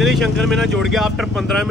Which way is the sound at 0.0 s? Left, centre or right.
Centre.